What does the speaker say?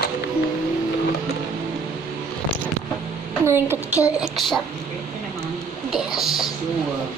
Nothing could kill except this.